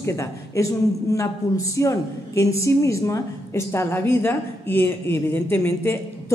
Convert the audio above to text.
Es una pulsión que en sí misma está la vida y evidentemente.